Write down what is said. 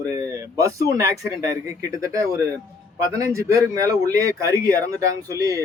ஒரு பஸ் ஒன்று ஆக்சிடென்ட் ஆயிருக்கு. கிட்டத்தட்ட ஒரு 15 பேருக்கு மேலே உள்ளே கருகி இறந்துட்டாங்கன்னு சொல்லி.